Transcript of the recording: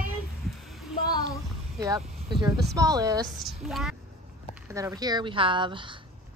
Small. Yep, because you're the smallest. Yeah. And then over here we have